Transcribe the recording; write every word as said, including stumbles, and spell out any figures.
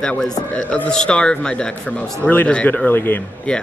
That was uh, the star of my deck for most of the day. Really Just good early game. Yeah.